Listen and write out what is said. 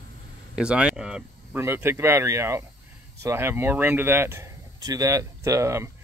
Is I remote take the battery out, so I have more room to that.